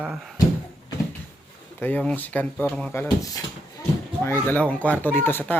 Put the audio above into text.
Ito yung second floor, mga kalods. May dalawang kwarto dito sa taas.